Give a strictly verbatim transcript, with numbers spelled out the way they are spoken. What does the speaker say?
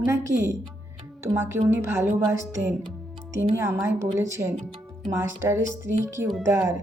নাকি? তোমাকে উনি ভালোবাসতেন। তিনি আমায় বলেছেন, মাস্টারের স্ত্রী কি উদার।